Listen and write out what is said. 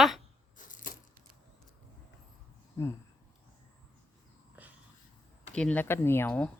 กินแล้วก็เหนียว